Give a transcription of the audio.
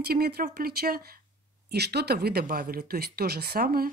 Сантиметров плеча, и что-то вы добавили. То есть то же самое.